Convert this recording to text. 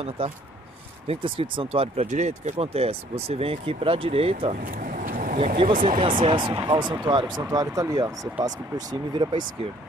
Tá? Tem que ter escrito santuário para a direita, o que acontece? Você vem aqui para a direita, ó, e aqui você tem acesso ao santuário. O santuário tá ali, ó. Você passa aqui por cima e vira para a esquerda.